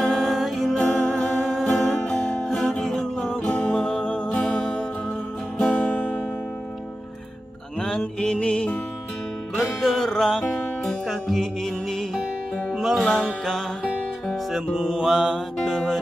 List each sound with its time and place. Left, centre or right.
0.0 s music: centre; by 3.7 s left
3.7 s music: centre
5.7 s music: left
7.8 s music: centre
9.6 s music: centre
12.7 s music: centre
14.8 s mantra: centre
15.6 s music: centre